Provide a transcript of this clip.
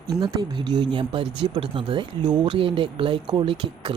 ഇന്നത്തെ വീഡിയോ ഞാൻ പരിചയപ്പെടുത്തുന്നത് ലോറിയന്റെ ഗ്ലൈക്കോളിക്.